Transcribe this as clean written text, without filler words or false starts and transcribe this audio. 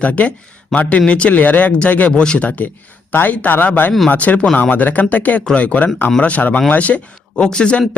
থাকে, মাটির নিচে লেয়ারে এক জায়গায় বসে থাকে। তাই তারা বাইম মাছের পোনা আমাদের এখান থেকে ক্রয় করেন। আমরা সারা বাংলাদেশে অক্সিজেন।